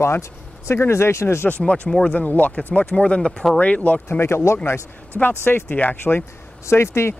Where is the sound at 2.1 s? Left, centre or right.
Left; by 3.4 s centre.